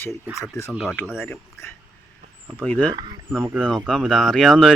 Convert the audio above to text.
ശരിക്കും സത്യസന്ധമായിട്ടുള്ള കാര്യം. അപ്പോൾ ഇത് നമുക്കിത് നോക്കാം. ഇത് അറിയാവുന്നവർ.